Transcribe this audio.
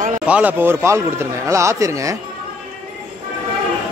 பால் அப்போ ஒரு பால் கொடுத்துருங்க, நல்லா ஆத்திருங்க.